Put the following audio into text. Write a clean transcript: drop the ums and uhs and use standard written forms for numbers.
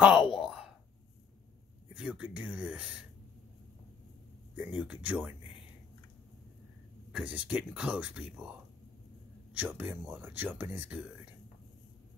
Power. If you could do this, then you could join me. 'Cause it's getting close, people. Jump in while the jumping is good.